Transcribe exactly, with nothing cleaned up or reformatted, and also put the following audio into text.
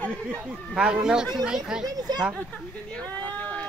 খা, খা।